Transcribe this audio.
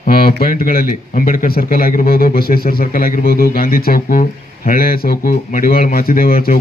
ಪಾಯಿಂಟ್ಗಳಲ್ಲಿ Ambedkar circle ಆಗಿರ್ಬೋದು, Basaveshwara circle ಆಗಿರ್ಬೋದು, ಗಾಂಧಿ ಚೌಕು, ಹಳೆಯ ಚೌಕು, ಮಡಿವಾಳ ಮಾಚಿದೇವರ ಚೌಕು.